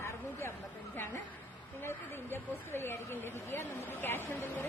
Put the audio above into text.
655 ആണ്. നിങ്ങൾക്ക് ഇത് ഇന്ത്യ പോസ്റ്റ് വഴിയായിരിക്കും ലഭിക്കുക. നമുക്ക് cash on delivery.